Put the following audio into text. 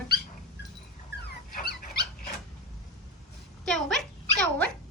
เจ้าเวทเจ้าเวท